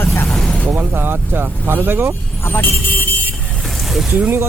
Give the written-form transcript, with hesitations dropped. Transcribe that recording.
গোপাল সাহা। আচ্ছা, ভালো থেকো। আবার। এই চিরুনি।